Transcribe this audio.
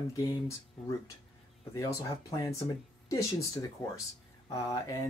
Games route. But they also have planned some additions to the course. And